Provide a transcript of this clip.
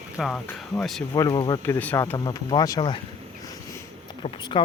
Так, ось і Volvo V50 ми побачили. Пропускав.